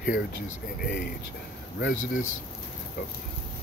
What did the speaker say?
Heritages and age. Residents of.